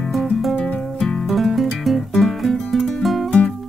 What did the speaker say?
(no speech)